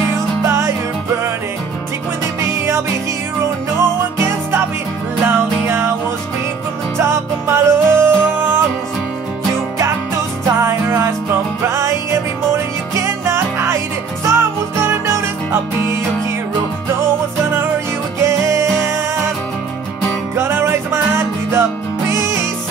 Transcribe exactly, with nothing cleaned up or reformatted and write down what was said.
Feel the fire burning deep within me. I'll be a hero, no one can stop me. Loudly I will scream from the top of my lungs. You got those tired eyes from crying every morning. You cannot hide it. Someone's gonna notice. I'll be your hero. No one's gonna hurt you again. Gonna raise my hand with a peace.